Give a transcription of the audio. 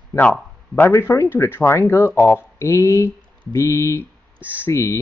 Now, by referring to the triangle of ABC,